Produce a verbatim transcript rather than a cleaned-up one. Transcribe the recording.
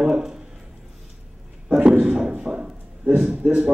What? That person's having fun. This this.